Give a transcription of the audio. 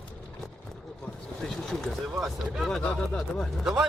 Опа, смотри, чуть-чуть. Це Вася. Давай, да, давай. Давай.